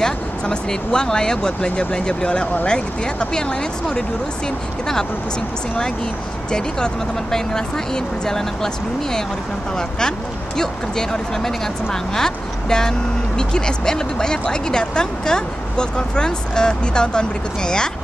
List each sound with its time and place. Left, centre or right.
0.0 s speech: centre
6.5 s speech: centre